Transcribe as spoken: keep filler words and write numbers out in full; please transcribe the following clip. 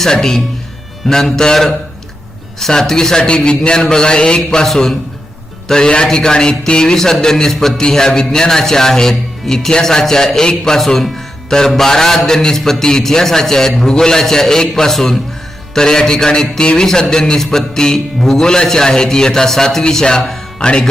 साठी. नंतर सातवीसाठी विज्ञान बघा एक पासून, तर या ठिकाणी तेवीस अध्ययन निष्पत्ती ह्या विज्ञानाच्या आहेत. इतिहासाच्या एक पासून तर बारा अध्ययन निष्पत्ती इतिहासाच्या आहेत. भूगोलाच्या एक पासून तर या ठिकाणी तेवीस अध्ययन निष्पत्ती भूगोलाच्या आहेत इयत्ता सातवीच्या आणि.